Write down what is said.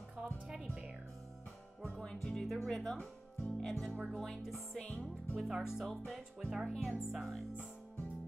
Called Teddy Bear. We're going to do the rhythm, and then we're going to sing with our solfege with our hand signs.